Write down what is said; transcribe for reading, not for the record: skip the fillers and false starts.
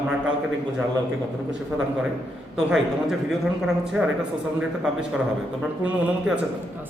আমরা কালকে দেখবো যে আল্লাহ ওকে কতটুকু শেফা দান করে। তো ভাই, তোমার যে ভিডিও ধারণ করা হচ্ছে আর এটা সোশ্যাল মিডিয়াতে পাবলিশ করা হবে, তোমার পূর্ণ অনুমতি আছে তো?